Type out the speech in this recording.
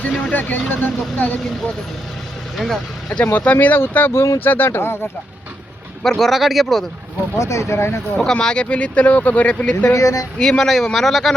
ఉంటే కేజీల దాన్ని తొక్కితే అదే కిందికి పోతుంది. ఏం కాదు. అచ్చా, మొత్తం మీద ఉత్తగా భూమి ఉంచొద్దు అంటావు. గట్లా. మరి గొర్రె కాడికి ఎప్పుడు పోదు? పోతాయి జర అయినా. ఒక మాగే పిల్లి ఇత్తలు, ఒక గొర్రె పిల్లి ఇత్తలు. ఎందుకు? ఈ మనోళ్ళకన్నా.